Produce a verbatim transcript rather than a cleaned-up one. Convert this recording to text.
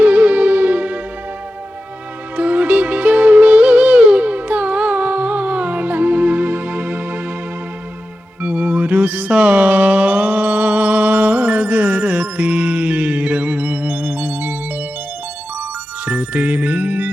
തുടിക്കുമീ താളം. ഒരു സാഗരതീരം ശ്രുതിമേ.